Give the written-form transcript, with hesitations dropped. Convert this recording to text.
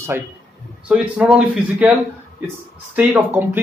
Suicide. So it's not only physical, it's state of complete.